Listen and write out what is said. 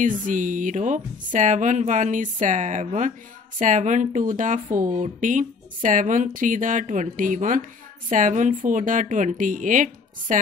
0, 7 1 is 7, 7 2 the 14, 7 3 the 21, 7 4 the 28.